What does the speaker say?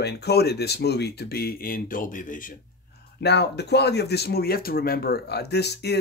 Encoded this movie to be in Dolby Vision. Now, the quality of this movie, you have to remember, this is